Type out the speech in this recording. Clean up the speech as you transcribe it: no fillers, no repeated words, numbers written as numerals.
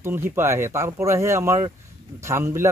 নতুন শিপা আহে, তাৰ পৰাহে আমাৰ ধানবিলাক।